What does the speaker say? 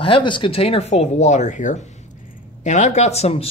I have this container full of water here, and I've got some